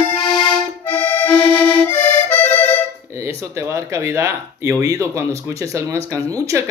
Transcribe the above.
Eso te va a dar cavidad y oído cuando escuches algunas canciones. Mucha